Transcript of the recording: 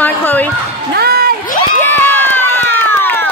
On, Chloe. Nice! Yeah!